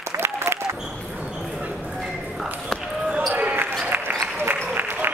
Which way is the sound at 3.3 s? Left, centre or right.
Right.